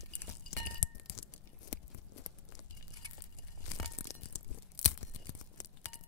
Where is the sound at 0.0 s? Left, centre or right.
Left.